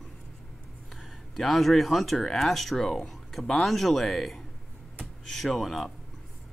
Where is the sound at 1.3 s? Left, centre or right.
Centre.